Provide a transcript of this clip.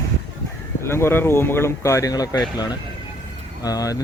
എല്ലാം കുറേ റൂമുകളും കാര്യങ്ങളൊക്കെ ആയിട്ടുള്ളതാണ്. ഇത്.